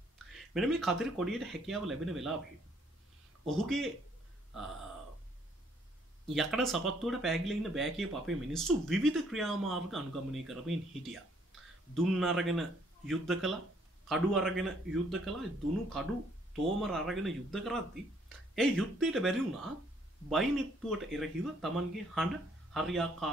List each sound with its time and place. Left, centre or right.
0.5 s speech: centre
3.4 s speech: centre
6.2 s speech: centre